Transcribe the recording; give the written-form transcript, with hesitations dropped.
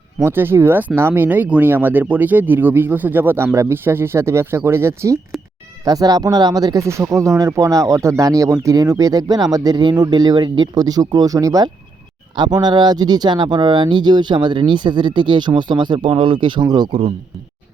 মৎস্যচাষী viewers, নামই নয় গুণই আমাদের পরিচয়। দীর্ঘ 20 বছর যাবৎ আমরা বিশ্বাসের সাথে ব্যবসা করে যাচ্ছি। তাছাড়া আপনারা আমাদের কাছে সকল ধরনের পোনা অর্থাৎ দানি এবং কি রেণু পেয়ে থাকবেন। আমাদের রেণুর ডেলিভারি ডেট প্রতি শুক্র ও শনিবার। আপনারা যদি চান, আপনারা নিজেও এসে আমাদের নিজ হ্যাচারি থেকে এই সমস্ত মাছের পোনাগুলোকে সংগ্রহ করুন।